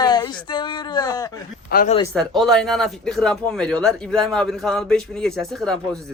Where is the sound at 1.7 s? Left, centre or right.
Left.